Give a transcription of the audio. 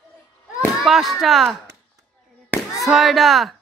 পাঁচটা, ছয়টা।